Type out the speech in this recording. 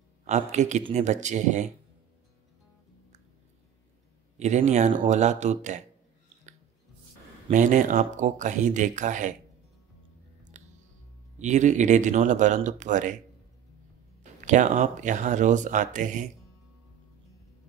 आपके कितने बच्चे हैं? ಇರೆನ್ ಯಾನ್ ಓಲಾ ತೂತೆ. मैंने आपको कहीं देखा है. ಈರ್ ಇಡೆ ದಿನೋಲ ಬರೊಂದುಪ್ಪುವರೆ? क्या आप यहाँ रोज़ आते हैं?